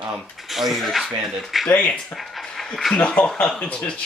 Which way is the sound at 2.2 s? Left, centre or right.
Centre.